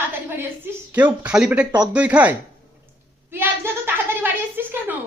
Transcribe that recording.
তাড়াতাড়ি বাড়ি এসেছিস? কেউ খালি পেটে টক দই খায়? তুই আজকে তো তাড়াতাড়ি বাড়ি এসেছিস কেন?